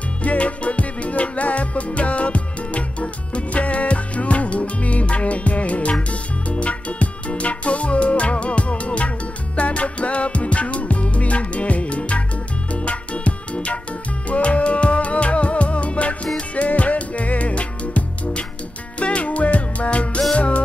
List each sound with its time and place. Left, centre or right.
0.2 s music: left